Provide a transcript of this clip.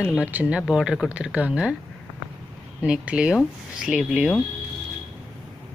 இந்த மாதிரி சின்ன பார்டர் கொடுத்துருக்காங்க, நெக்லேயும் ஸ்லீவ்லேயும்.